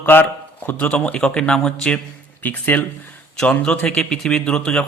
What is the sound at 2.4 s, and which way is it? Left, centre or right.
Speech, left.